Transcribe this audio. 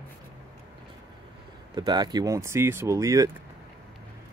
The back you won't see, so we'll leave it.